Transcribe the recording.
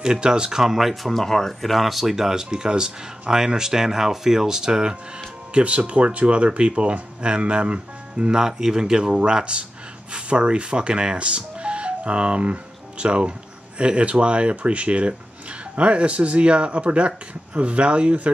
It does come right from the heart. It honestly does, because I understand how it feels to give support to other people and them not even give a rat's furry fucking ass. So it's why I appreciate it. All right, this is the Upper Deck Value.